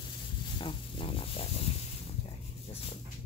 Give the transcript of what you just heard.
Oh, no, not that one. Okay, this one.